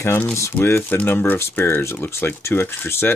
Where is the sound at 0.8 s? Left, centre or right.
Left.